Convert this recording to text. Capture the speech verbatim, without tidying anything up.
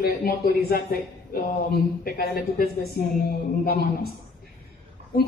Motorizate um, pe care le puteți găsi în, în gama noastră. În